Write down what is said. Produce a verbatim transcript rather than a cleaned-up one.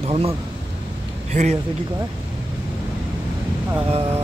ধৰণৰ হেৰি আছে, কি কয়।